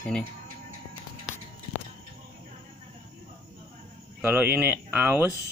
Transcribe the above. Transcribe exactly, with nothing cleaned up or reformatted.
Ini. Kalau ini aus.